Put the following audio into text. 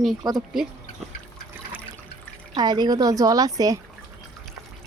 কতটি। আর এদিকে তো জল আছে।